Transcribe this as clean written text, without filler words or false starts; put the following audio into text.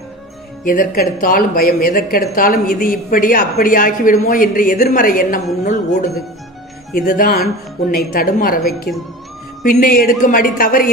எதற்கெடுத்தாலும் பயம், எதற்கெடுத்தாலும் இது இப்படி அப்படி ஆகிவிடுமோ என்று எதிர்மறை எண்ணம் உன்னுள் ஓடுது. இதுதான் உன்னை தடுமாற வைக்குது. பின்னே எடுக்கும் அடி தவறு.